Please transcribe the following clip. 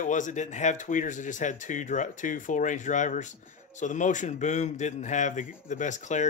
Was it didn't have tweeters, it just had two full range drivers. So the Motion Boom didn't have the best clarity.